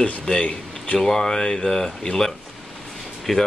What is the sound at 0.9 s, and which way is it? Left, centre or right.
Speech, centre.